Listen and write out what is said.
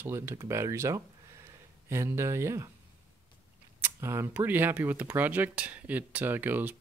It and took the batteries out. And yeah, I'm pretty happy with the project. It goes